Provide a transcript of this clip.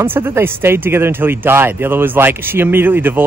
One said that they stayed together until he died. The other was like, she immediately divorced.